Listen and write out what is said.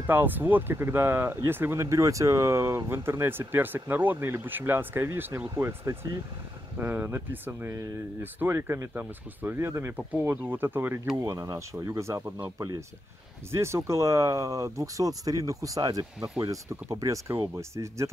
Читал сводки, когда, если вы наберете в интернете «Персик народный» или «Бучемлянская вишня», выходят статьи, написанные историками, там, искусствоведами по поводу вот этого региона нашего, юго-западного Полесья. Здесь около 200 старинных усадеб находится только по Брестской области. Где-то